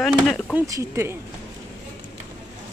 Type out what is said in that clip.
Bonne quantité.